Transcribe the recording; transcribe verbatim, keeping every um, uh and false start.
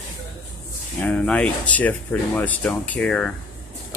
And the night shift pretty much don't care.